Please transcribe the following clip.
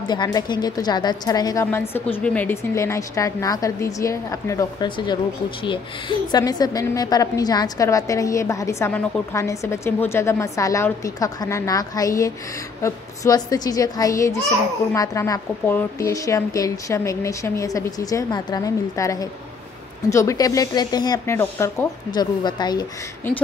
ध्यान रखेंगे तो ज़्यादा अच्छा रहेगा। मन से कुछ भी मेडिसिन लेना स्टार्ट ना कर दीजिए, अपने डॉक्टर से ज़रूर पूछिए। समय समय पर अपनी जांच करवाते रहिए। बाहरी सामानों को उठाने से बचें। बहुत ज़्यादा मसाला और तीखा खाना ना खाइए, स्वस्थ चीज़ें खाइए जिससे भरपूर मात्रा में आपको potassium, calcium, magnesium ये सभी चीज़ें मात्रा में मिलता रहे। जो भी टेबलेट रहते हैं अपने डॉक्टर को ज़रूर बताइए। इन।